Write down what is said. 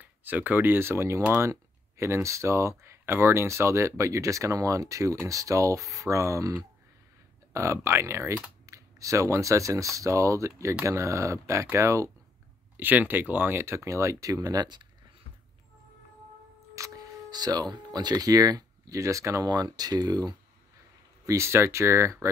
So Kodi is the one you want. Hit install. I've already installed it, but you're just going to want to install from binary. So once that's installed, you're going to back out. It shouldn't take long. It took me like 2 minutes. So once you're here, you're just going to want to restart your